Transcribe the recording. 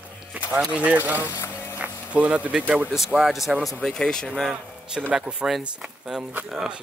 Finally here, bro. Pulling up the Big Bear with the squad, just having some vacation, man. Chilling back with friends, family.